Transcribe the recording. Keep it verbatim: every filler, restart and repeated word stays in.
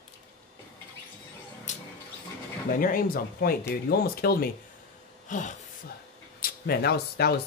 Man, your aim's on point, dude. You almost killed me. Oh, fuck. Man, that was, that was.